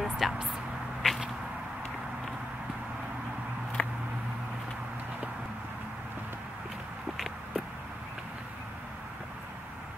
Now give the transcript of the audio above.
The steps.